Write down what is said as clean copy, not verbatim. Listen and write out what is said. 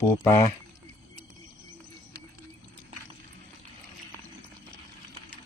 ปูปลา